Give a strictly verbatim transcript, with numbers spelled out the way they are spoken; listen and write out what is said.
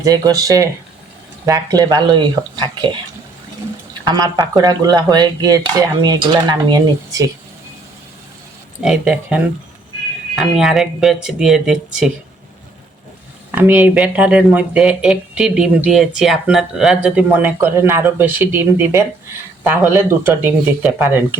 যে ঘষে রাখলে ভালোই থাকে। আমার পাকোড়াগুলা হয়ে গিয়েছে, আমি এগুলা নামিয়ে নিচ্ছি। এই দেখেন, আমি আরেক ব্যাচ দিয়ে দিচ্ছি। আমি এই ব্যাটারের মধ্যে একটি ডিম দিয়েছি। আপনারা যদি মনে করেন আরও বেশি ডিম দিবেন, তাহলে দুটো ডিম দিতে পারেন।